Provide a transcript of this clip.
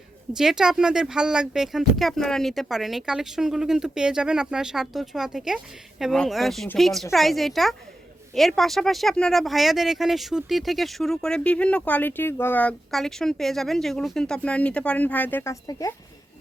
যেটা আপনাদের ভাল লাগবে এখান থেকে আপনারা নিতে পারেন। এই কালেকশনগুলো কিন্তু পেয়ে যাবেন আপনারা সার্থ ছোঁয়া থেকে এবং ফিক্সড প্রাইস এটা। এর পাশাপাশি আপনারা ভাইয়াদের এখানে সুতি থেকে শুরু করে বিভিন্ন কোয়ালিটির কালেকশন পেয়ে যাবেন, যেগুলো কিন্তু আপনারা নিতে পারেন ভাইয়াদের কাছ থেকে।